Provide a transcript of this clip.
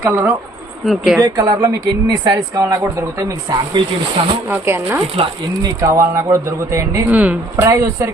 Colour. ఇదే colour లో మీకు ఎన్ని శారీస్ కావాలన్నా కూడా దొరుకుతాయి. మీకు శాంపిల్ చూపిస్తాను. ఓకే అన్న. ఇట్లా ఎన్ని కావాలన్నా కూడా దొరుకుతాయండి. ప్రైస్ వచ్చేసరికి.